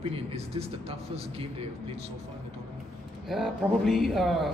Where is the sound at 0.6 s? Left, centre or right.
Right.